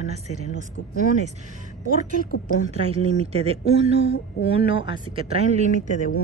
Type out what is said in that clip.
Van a hacer en los cupones, porque el cupón trae límite de 1, 1, así que traen límite de 1.